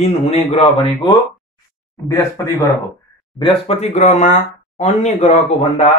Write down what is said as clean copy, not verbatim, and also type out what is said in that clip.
दिन हुने ग्रह भनेको बृहस्पति ग्रह हो। बृहस्पति ग्रहमा अन्य ग्रहको भन्दा।